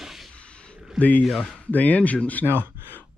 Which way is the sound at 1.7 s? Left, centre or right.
Left.